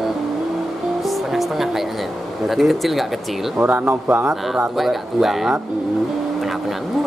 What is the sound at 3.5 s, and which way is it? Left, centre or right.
Speech, right.